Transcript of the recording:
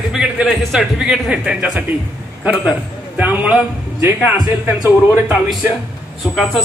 Certificate दिलं, हे certificate आहे त्यांच्यासाठी खरं तर. त्यामुळं जे काय असेल त्यांचं उर्वरित आयुष्य सुखाचं.